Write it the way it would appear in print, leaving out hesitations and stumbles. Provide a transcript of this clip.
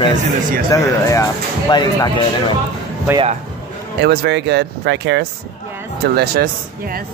Can't see this, yes. Yeah, lighting's not good anyway. But yeah, it was very good, right, Karis? Yes. Delicious. Yes.